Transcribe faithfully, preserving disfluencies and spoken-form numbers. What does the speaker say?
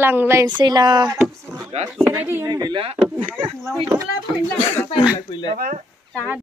लांलायनोसैला।